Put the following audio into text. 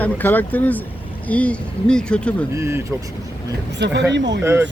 Yani karakteriniz iyi mi kötü mü? İyi iyi, çok şükür. İyi. Bu sefer iyi mi oynuyorsun? Evet.